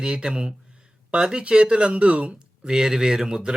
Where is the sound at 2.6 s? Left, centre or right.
Centre.